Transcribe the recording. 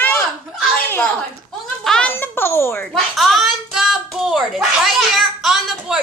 On the board. On the board. On the board. It's right here on the board.